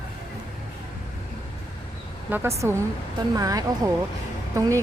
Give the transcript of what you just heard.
แล้วก็ซุ้มต้นไม้ โอ้โห ตรงนี้